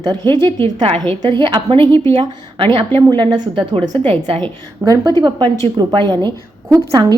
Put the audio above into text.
तर हे जे तीर्थ आहे तर हे आपणही पिया आणि आपल्या मुलांना सुद्धा थोडंसं द्यायचं आहे. गणपती बाप्पांची कृपा याने खूप चांगली.